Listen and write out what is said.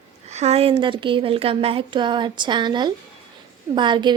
Hi అందరికీ, welcome back to our channel Bhargavi.